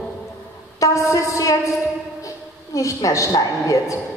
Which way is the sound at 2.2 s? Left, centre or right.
Left.